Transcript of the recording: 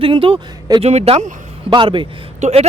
কিন্তু এই জমির দাম বাড়বে। তো এটা।